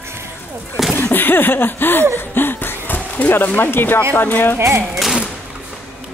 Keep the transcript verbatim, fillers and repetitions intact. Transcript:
Okay. You got a monkey dropped on you. Head.